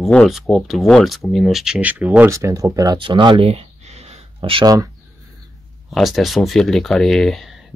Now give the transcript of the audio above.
Volts, cu 8 volts, cu minus 15 volts pentru operaționale. Așa. Astea sunt firele care